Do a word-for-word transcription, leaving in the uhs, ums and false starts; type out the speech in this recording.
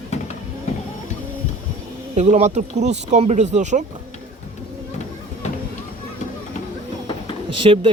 এগুলো মাত্র cruise complete হয়েছে দর্শক। শেপ।